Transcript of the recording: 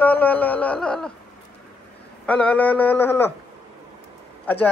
હાલો હાલો હાલો હાલો હાલો હાલો હાલો હાલો હાલો હાલો હાલો. આજા.